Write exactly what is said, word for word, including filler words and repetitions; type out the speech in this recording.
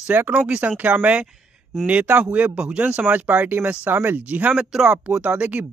सैकड़ों की संख्या में नेता हुए बहुजन समाज पार्टी में शामिल। जी हां मित्रों, आपको बता दें कि।